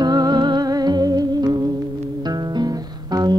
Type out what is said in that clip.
Ang